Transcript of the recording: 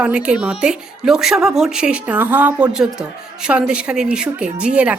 অনেকের মতে লোকসভা ভোট শেষ না হওয়া পর্যন্ত সন্দেশখালীর ইস্যুকে জিইয়ে রাখা।